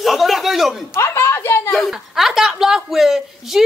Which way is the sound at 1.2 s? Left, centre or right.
Left.